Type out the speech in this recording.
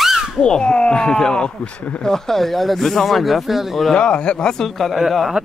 Oh, der war auch gut. Hey, Alter, die sind so Willst du auch mal einen werfen? gefährlich. Oder? Ja, hast du gerade einen da? Hat